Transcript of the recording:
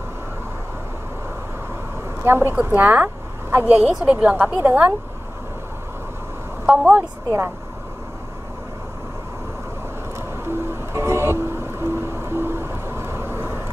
Yang berikutnya, Agya ini sudah dilengkapi dengan tombol di setiran.